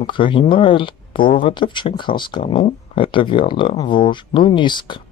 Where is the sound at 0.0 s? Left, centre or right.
Centre.